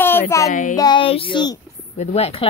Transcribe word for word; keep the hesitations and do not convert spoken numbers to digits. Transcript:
For a day. The sheep. With wet clothes.